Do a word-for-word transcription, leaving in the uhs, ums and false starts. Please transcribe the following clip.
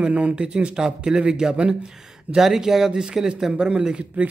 Non teaching staff के लिए विज्ञापन जारी किया गया, जिसके लिए सितंबर में लिखित परीक्षा।